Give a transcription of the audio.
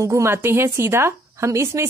घुमाते हैं सीधा, हम इसमें।